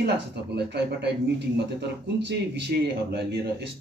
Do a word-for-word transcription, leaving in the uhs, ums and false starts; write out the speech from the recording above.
के लाग्छ तपाईँलाई ट्राइपार्टाइट मिटिङ मात्रै, तर कुन चाहिँ विषयहरूलाई लिएर?